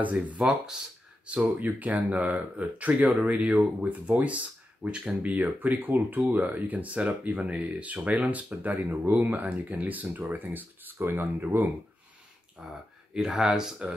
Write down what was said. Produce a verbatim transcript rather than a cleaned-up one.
Has a Vox, so you can uh, uh, trigger the radio with voice, which can be uh, pretty cool too. Uh, you can set up even a surveillance, put that in a room, and you can listen to everything that's going on in the room. Uh, it has a